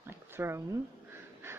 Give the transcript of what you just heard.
Like throne.